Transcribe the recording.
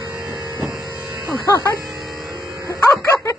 Oh God. Oh God.